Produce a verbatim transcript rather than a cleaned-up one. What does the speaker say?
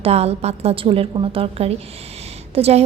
ডাল, পাতলা ঝোলের কোনো তরকারি। তো যাই হোক।